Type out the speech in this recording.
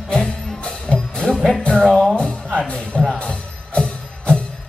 เป็น หรือเพชรร้องอเนกราช